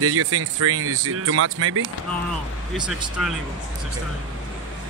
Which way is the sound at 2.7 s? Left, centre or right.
Centre.